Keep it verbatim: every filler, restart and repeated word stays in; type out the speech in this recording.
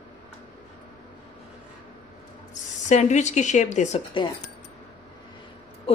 Sandwich की shape दे सकते हैं।